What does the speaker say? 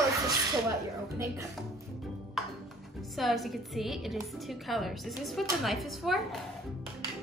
Closest to what you're opening. So as you can see, it is two colors. Is this what the knife is for?